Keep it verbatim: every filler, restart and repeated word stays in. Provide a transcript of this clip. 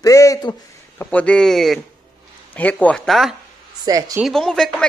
Peito, para poder recortar certinho. Vamos ver como é.